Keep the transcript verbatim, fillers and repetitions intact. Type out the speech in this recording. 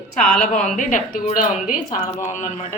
చాలా బాగుంది, డెప్త్ కూడా ఉంది, చాలా బాగుంది అనమాట.